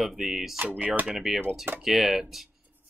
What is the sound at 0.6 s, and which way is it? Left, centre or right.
Speech, right.